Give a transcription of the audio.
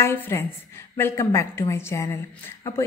Hi friends, welcome back to my channel. അപ്പോൾ